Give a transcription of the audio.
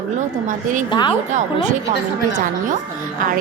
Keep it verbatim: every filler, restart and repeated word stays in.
তোমাদের এই ভিডিওটা অবশ্যই কমেন্টে জানিও। আর।